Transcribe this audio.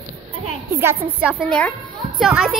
Okay. He's got some stuff in there. So I think.